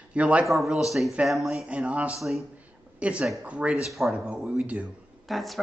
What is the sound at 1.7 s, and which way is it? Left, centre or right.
Speech, centre.